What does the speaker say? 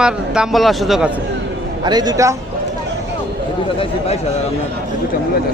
দাম বলার সুযোগ আছে। আর এই দুইটা? দুটা চাইছি 22,000, আপনার দুটা মূল্য।